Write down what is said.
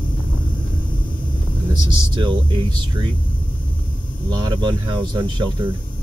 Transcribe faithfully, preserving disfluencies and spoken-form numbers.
And this is still A Street. A lot of unhoused, unsheltered.